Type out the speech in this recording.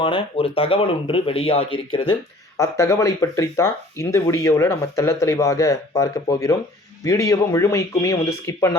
ஒரு தகவல் ஒன்று வெளியாகி இருக்கிறது. அத்தகவலை பற்றித்தான் இந்த வீடியோவில் நம்ம தெள்ளத்தெளிவாக பார்க்க போகிறோம். வீடியோவை முழுமைக்குமே வந்து ஸ்கிப் பண்ண.